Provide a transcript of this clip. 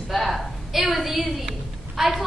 That? It was easy. I told